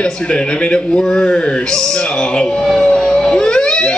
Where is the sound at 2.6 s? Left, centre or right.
Centre.